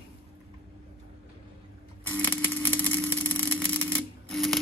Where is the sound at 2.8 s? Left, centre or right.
Centre.